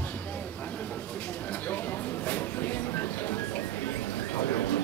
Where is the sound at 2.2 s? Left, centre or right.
Left.